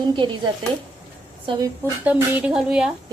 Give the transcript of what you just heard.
केली जाते. चवीपुरतं मीठ घालूया.